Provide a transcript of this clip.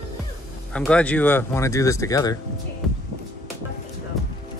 I'm glad you want to do this together.